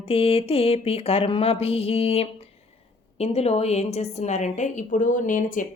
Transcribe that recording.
తేపి కర్మభిః. ఇందులో ఏం చేస్తున్నారంటే, ఇప్పుడు నేను